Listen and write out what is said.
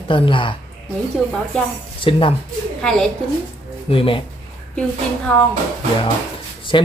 Tên là Nguyễn Trương Bảo Trân, sinh năm 2009, người mẹ Trương Kim Thon. Dạ. Xem.